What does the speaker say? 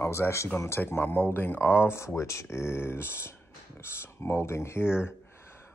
I was actually going to take my molding off, which is this molding here.